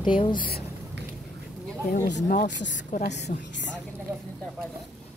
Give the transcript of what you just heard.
Deus é os nossos corações.